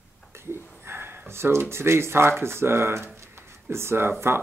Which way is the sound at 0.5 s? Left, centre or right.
Right.